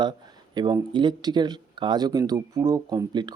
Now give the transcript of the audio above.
এবং ইলেকট্রিকের কাজও কিন্তু পুরো কমপ্লিট।